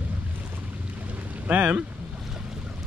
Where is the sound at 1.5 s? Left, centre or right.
Right.